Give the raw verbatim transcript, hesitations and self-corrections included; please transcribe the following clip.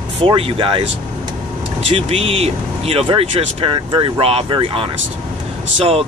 for you guys to be, you know, very transparent, very raw, very honest. So.